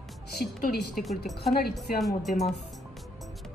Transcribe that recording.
しっとりしてくれてかなりツヤも出ます。